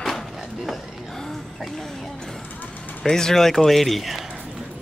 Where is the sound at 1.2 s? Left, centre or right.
Centre.